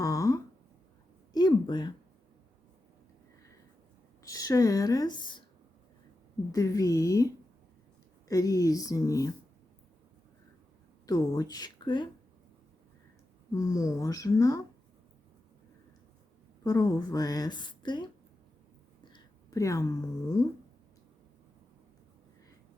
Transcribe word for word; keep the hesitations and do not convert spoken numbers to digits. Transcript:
А і Б. Через дві різні точки можна провести пряму.